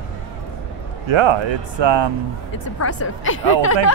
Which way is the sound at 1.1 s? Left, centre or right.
Right.